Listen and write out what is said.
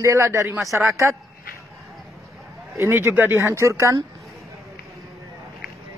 Jendela dari masyarakat ini juga dihancurkan.